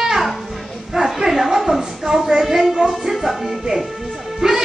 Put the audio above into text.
啊！该变来，我都是高低天公72变。你。